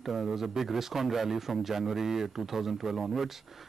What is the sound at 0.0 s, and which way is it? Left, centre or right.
Speech, centre.